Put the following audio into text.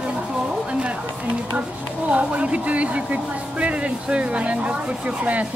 Ball and you put, or what you could do is you could split it in two and then just put your plant.